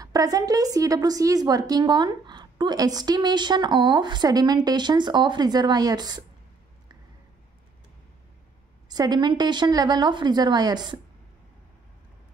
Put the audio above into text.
Presently, CWC is working on to estimation of sedimentations of reservoirs, sedimentation level of reservoirs.